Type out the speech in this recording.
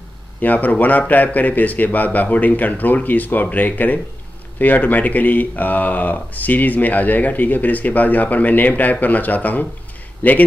यहाँ पर 1 आप टाइप करें, फिर इसके बाद by holding control की इसको आप ड्रैग करें तो ये ऑटोमेटिकली सीरीज़ में आ जाएगा, ठीक है। फिर इसके बाद यहाँ पर मैं नेम टाइप करना चाहता हूँ, लेकिन।